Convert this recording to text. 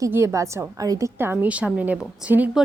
গিয়ে বাঁচাও, আর এদিকটা আমি সামলে নেব। ঝিলিক।